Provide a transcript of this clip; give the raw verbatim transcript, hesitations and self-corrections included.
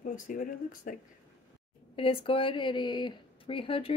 We'll see what it looks like. It is going in a three hundred.